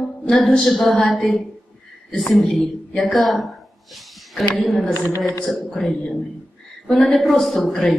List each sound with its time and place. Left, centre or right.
0.3 s a woman's voice: centre
4.9 s speech: left
5.5 s a woman's voice: centre